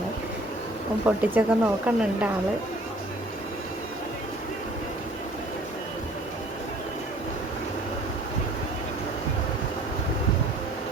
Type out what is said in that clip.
അപ്പം പൊട്ടിച്ചൊക്കെ നോക്കണുണ്ട് ആള്.